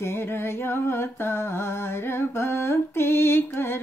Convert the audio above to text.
તેર અવતાર ભક્તિ.